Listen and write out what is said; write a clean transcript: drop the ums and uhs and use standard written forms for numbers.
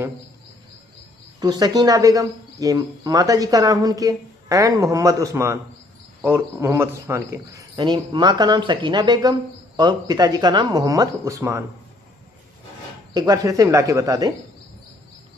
To Sakina बेगम, ये माता जी का नाम है उनके, एंड मोहम्मद उस्मान, और मोहम्मद उस्मान के, यानी माँ का नाम सकीना बेगम और पिताजी का नाम मोहम्मद उस्मान। एक बार फिर से मिला के बता दें।